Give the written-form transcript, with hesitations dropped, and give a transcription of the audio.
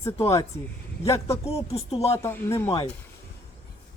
Ситуації. Як такого постулата немає.